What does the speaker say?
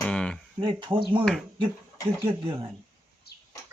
เลยทกมือจึกจึกจึกอยู่หั่น